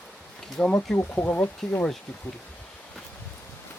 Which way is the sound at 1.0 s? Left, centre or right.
Left.